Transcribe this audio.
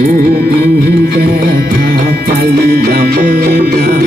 তবু ব্যথা পাইলাম না।